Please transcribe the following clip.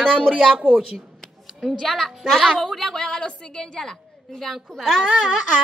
Namulyako ki? Njala. Era bw'owulira ng'oyagala osiiga enjala nga nkuba.